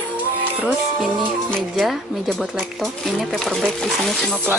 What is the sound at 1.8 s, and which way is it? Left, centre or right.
Speech, centre.